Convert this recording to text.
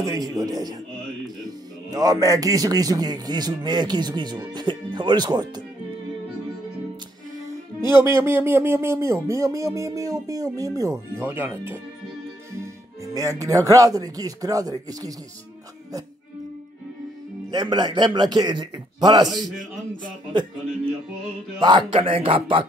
No me kiisu kiisu kiisu me kiisu kiisu. Olis kohta. Mio mio mio mio mio mio mio mio mio mio mio mio mio mio. Joo, jonnet. Me kradri kis kradri kis kis kis. Lemmälä palas. Pakkanen.